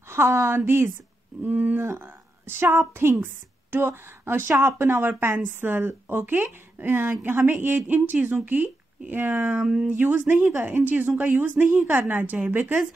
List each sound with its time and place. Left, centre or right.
0.1 s a woman's voice: right
1.4 s a woman's voice: right
1.8 s speech: right
9.6 s speech: centre
9.8 s a woman's voice: right